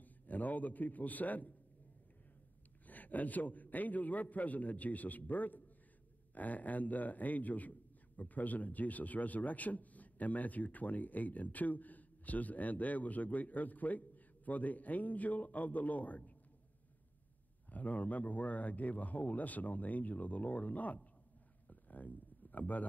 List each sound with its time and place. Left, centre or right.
0.0 s a man's voice: left
2.9 s a man's voice: left
17.6 s a man's voice: left
21.6 s a sound: left